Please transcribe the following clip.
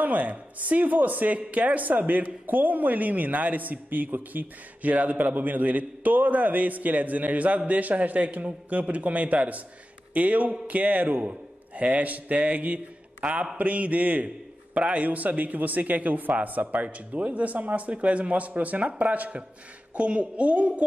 Não é? Se você quer saber como eliminar esse pico aqui gerado pela bobina do relé toda vez que ele é desenergizado, deixa a hashtag aqui no campo de comentários. Eu quero, hashtag aprender, para eu saber que você quer que eu faça a parte 2 dessa Masterclass e mostre para você na prática como um